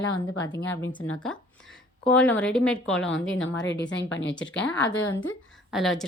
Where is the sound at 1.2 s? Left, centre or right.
Centre.